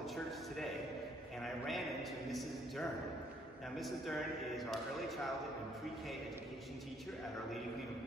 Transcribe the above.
Church today, and I ran into Mrs. Dern. Now, Mrs. Dern is our early childhood and pre-K education teacher at Our Lady Queen of